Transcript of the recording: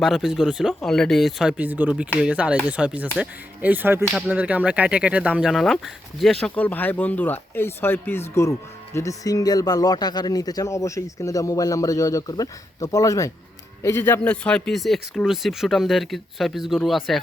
12 piece গরু ছিল, already 6 piece গরু বিক্রি হয়ে গেছে। আর এই যে 6 পিস আছে, এই 6 পিস আপনাদেরকে আমরা কাটে কাটে দাম জানালাম। যে সকল ভাই বন্ধুরা এই 6 পিস গরু যদি সিঙ্গেল বা লট আকারে নিতে চান, অবশ্যই স্ক্রিনে দেওয়া মোবাইল নাম্বারে যোগাযোগ করবেন। তো পলাশ ভাই, এই যে আপনার 6 পিস এক্সক্লুসিভ সুটামদের 6 পিস গরু আছে।